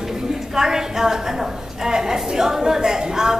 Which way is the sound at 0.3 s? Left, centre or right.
Centre.